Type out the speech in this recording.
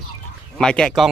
ไม้แกะกล่อง